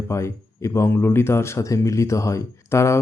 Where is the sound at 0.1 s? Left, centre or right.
Left.